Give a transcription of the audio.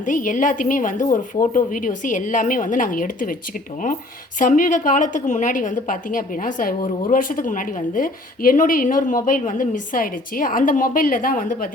எல்லாத்தையுமே வந்து ஒரு ஃபோட்டோ, வீடியோஸு எல்லாமே வந்து நாங்கள் எடுத்து வச்சுக்கிட்டோம். சமீப காலத்துக்கு முன்னாடி வந்து பார்த்திங்க அப்படின்னா, ஒரு ஒரு வருஷத்துக்கு முன்னாடி வந்து என்னுடைய இன்னொரு மொபைல் வந்து மிஸ் ஆகிடுச்சி. அந்த மொபைலில் தான் வந்து.